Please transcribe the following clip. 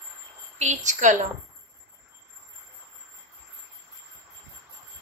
Peach color.